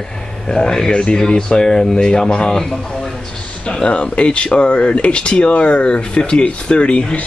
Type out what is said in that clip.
You got a DVD player and the Yamaha HTR 5830.